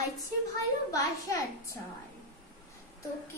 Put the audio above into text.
আছে ভালোবাসার ছল। তোকে।